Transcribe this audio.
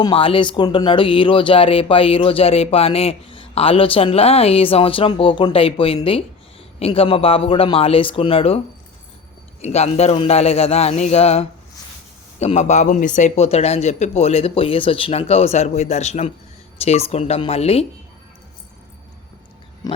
మాలేసుకుంటున్నాడు. ఈ రోజా రేపా, ఈ రోజా రేపా అనే ఆలోచనలో ఈ సంవత్సరం పోకుండా అయిపోయింది. ఇంకా మా బాబు కూడా మాలేసుకున్నాడు. ఇంకా అందరు ఉండాలి కదా అని ఇక మా బాబు మిస్ అయిపోతాడు అని చెప్పి పోలేదు. పోయేసి వచ్చినాక ఒకసారి పోయి దర్శనం చేసుకుంటాం మళ్ళీ.